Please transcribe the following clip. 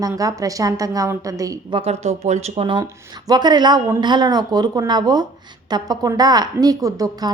ఆనందంగా ప్రశాంతంగా ఉంటుంది. ఒకరితో పోల్చుకోనో ఒకరిలా ఉండాలనో కోరుకున్నావో తప్పకుండా నీకు దుఃఖాన్ని.